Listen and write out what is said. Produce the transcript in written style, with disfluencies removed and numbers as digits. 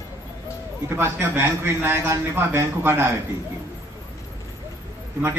ඊට පස්සේ බැංකුවෙන් ණය ගන්න එපා, බැංකු කඩා වැටේ කිව්වා. ඉතින් මට.